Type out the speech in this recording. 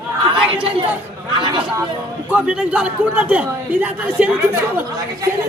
అలాగే చేయండి సార్. ఇంకో బిడ్డకి జరగకూడదంటే మీరు అంటే చర్య తీసుకోవాలి. చర్య.